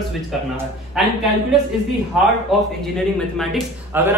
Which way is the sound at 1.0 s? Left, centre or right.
Centre.